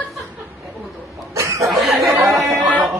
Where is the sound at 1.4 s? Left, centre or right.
Right.